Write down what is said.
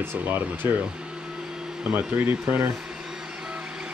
It's a lot of material. And my 3D printer.